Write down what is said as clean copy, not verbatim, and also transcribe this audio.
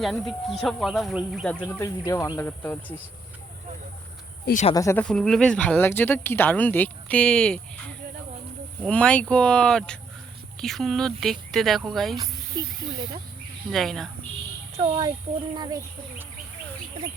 জানি তুই কী সব কথা বলবি, যার জন্য তুই ভিডিও বন্ধ করতে বলছিস। এই সাদা সাদা ফুলগুলো বেশ ভালো লাগছে তো, কি দারুণ দেখতে। ও মাই গড, কি সুন্দর দেখতে, দেখো গাইস। কি ফুল এটা? যাই না। চল পূর্ণা বের।